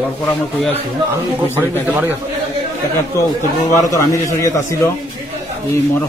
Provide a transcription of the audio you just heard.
পৰা মই কৈ আছোঁ, তেখেততো উত্তৰ পূৰ্ব ভাৰতৰ আমিৰ শৰীয়ত আছিল। এই মোৰ।